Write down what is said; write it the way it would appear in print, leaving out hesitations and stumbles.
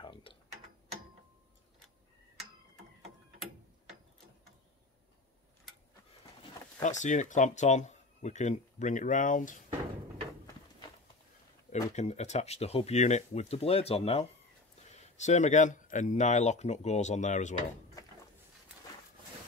Hand. That's the unit clamped on. We can bring it round. And we can attach the hub unit with the blades on now. Same again, a nylock nut goes on there as well.